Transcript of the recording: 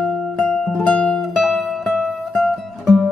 (no speech)